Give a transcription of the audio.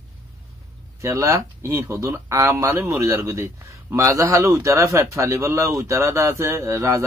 Kiyólla, híin hodún am manúic mori zargói de. Mazé hále uitará fet falibólla, uitará de asé, raza.